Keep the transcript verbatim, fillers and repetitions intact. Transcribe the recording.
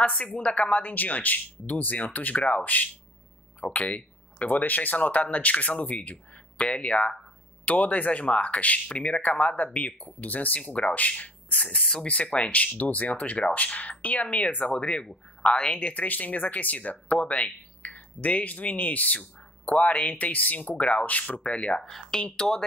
A segunda camada em diante, duzentos graus, ok? Eu vou deixar isso anotado na descrição do vídeo. P L A, todas as marcas. Primeira camada, bico, duzentos e cinco graus. Subsequente, duzentos graus. E a mesa, Rodrigo? A Ender três tem mesa aquecida. Por bem, desde o início, quarenta e cinco graus para o P L A. Em todas